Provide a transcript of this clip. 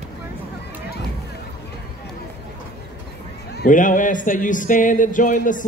We now ask that you stand and join the